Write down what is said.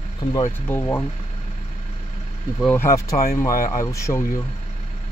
Convertible one. If we'll have time, I will show you.